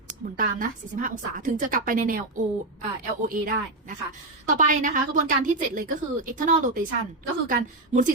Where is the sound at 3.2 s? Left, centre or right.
Right.